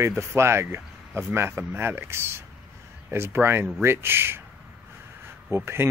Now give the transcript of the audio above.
The flag of mathematics as Brian Rich will pin.